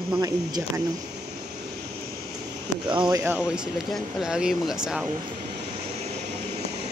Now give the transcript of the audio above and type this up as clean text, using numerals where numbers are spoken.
Mga Indiano. Nag-away-away sila dyan. Palagi yung mag-asawa.